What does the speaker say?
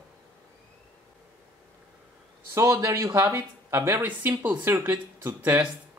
So there you have it, a very simple circuit to test